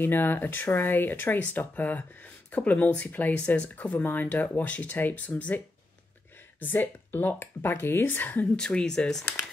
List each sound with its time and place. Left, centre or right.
0.0 s speech: left
6.6 s speech: left
8.5 s speech: centre